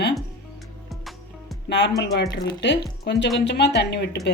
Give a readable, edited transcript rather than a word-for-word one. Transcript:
Normal water விட்டு கொஞ்சம் கொஞ்சமாக தண்ணி விட்டு.